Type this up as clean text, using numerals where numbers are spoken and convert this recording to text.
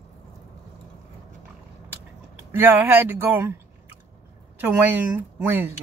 Y'all had to go to Wayne Wednesday.